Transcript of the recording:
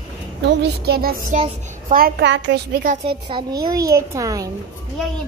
Don't be scared, that's just firecrackers because it's a New Year time. Here you